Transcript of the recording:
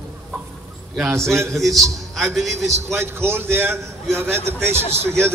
Yeah, so well, I believe it's quite cold there. You have had the patience to hear the